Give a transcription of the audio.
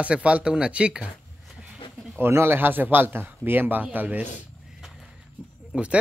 Hace falta una chica. ¿O no les hace falta? Bien va, tal vez. Usted.